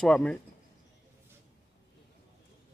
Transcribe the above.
Swap meet.